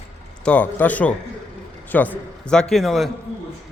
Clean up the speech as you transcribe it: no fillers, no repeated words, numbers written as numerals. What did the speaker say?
Так, та що? Щас, закинули.